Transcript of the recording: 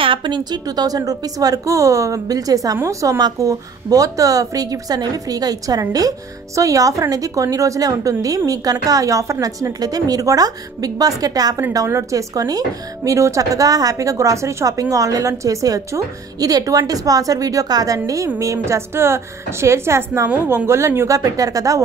App నుంచి 2000 rupees వరకు bill చేసాము. సో మాకు both free gifts అనేవి ఫ్రీగా ఇచ్చారండి. సో ఈ ఆఫర్ అనేది కొన్ని రోజులే ఉంటుంది. మీకు కనుక ఈ ఆఫర్ నచ్చినట్లయితే మీరు కూడా బిగ్ బాస్కెట్ యాప్ని డౌన్లోడ్ చేసుకొని మీరు చక్కగా హ్యాపీగా గ్రాసరీ షాపింగ్ ఆన్లైన్లో చేసేయచ్చు. ఇది ఎటువంటి స్పాన్సర్ వీడియో కాదండి, మేము జస్ట్ షేర్ చేస్తున్నాము. ఒంగోలులో న్యూగా పెట్టారు కదా.